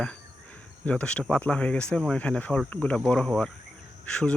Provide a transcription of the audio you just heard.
যথেষ্ট পাতলা হয়ে গেছে এবং এখানে ফলগুলো বড় হওয়ার সুযোগ।